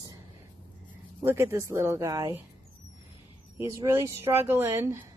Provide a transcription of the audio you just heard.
Look at this little guy. He's really struggling.